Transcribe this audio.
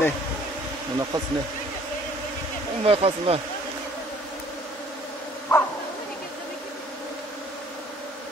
Ne, no khas ne. Uma khas na.